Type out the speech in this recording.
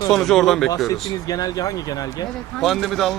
Sonucu oradan bekliyoruz. Bahsettiğiniz genelge hangi genelge? Evet, Pandemide.